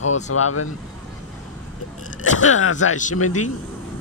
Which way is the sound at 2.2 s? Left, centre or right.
Left.